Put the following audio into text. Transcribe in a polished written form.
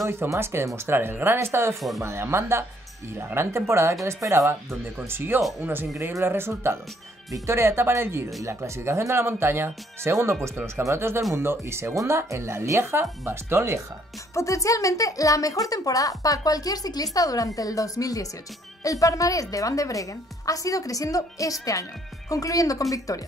No hizo más que demostrar el gran estado de forma de Amanda y la gran temporada que le esperaba, donde consiguió unos increíbles resultados. Victoria de etapa en el Giro y la clasificación de la montaña, segundo puesto en los campeonatos del mundo y segunda en la Lieja-Bastogne-Lieja. Potencialmente la mejor temporada para cualquier ciclista durante el 2018. El palmarés de Van der Breggen ha sido creciendo este año, concluyendo con victorias.